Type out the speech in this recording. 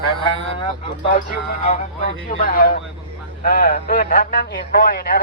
ครับ ต่อคิวมาเอาครับ ต่อคิวมาเอา เอิ้นฮักนางเอกน้อยนะ